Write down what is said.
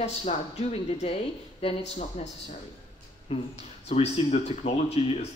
Tesla during the day, then it's not necessary. So we've seen the technology is